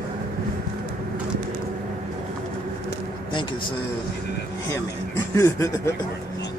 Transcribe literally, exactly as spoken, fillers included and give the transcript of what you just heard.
I think it says Hemi.